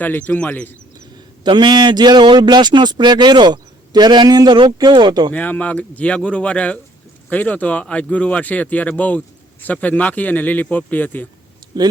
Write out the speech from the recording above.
44. તમે જ્યારે all બ્લાસ્ટનો spray કર્યો ત્યારે આની અંદર રોગ કેવો હતો? મેં આમાં જ્યાં ગુરુવારે કર્યો તો આજ ગુરુવાર છે ત્યારે બહુ સફેદ માખી અને લીલી પોપટી હતી.